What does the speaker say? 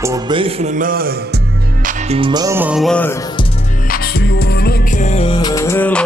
Or bae for the night. You not my wife. She wanna kill.